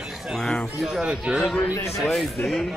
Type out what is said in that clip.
Wow. You got a jersey, Sway D.